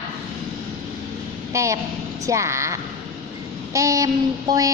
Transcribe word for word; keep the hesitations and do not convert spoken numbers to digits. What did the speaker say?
Kẹp chả, kem que.